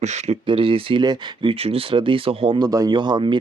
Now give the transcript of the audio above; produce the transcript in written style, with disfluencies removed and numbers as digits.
Üçlük derecesiyle ve 3. sırada ise Honda'dan Joan Mir.